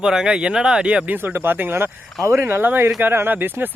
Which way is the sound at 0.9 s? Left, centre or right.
Right.